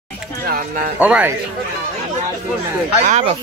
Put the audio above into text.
No, I'm not. All right. I have a